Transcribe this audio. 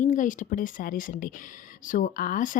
ఇష్టపడే శారీస్ అండి. సో ఆ.